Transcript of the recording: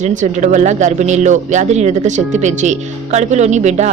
ఉండడం వల్ల గర్భిణీల్లో వ్యాధి నిరోధక శక్తి పెంచి కడుపులోని బిడ్డ